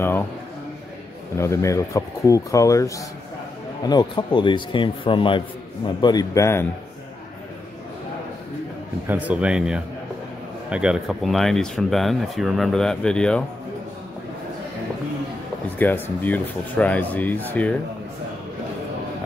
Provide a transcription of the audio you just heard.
I know they made a couple cool colors. I know a couple of these came from my buddy Ben in Pennsylvania. I got a couple 90s from Ben, if you remember that video. He's got some beautiful Tri-Zs here.